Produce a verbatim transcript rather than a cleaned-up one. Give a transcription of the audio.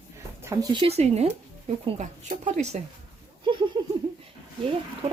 잠시 쉴 수 있는 이 공간, 소파도 있어요. 예, 돌아.